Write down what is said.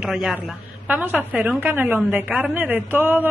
Enrollarla. Vamos a hacer un canelón de carne de todo